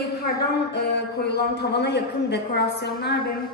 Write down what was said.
Yukarıdan koyulan tavana yakın dekorasyonlar benim.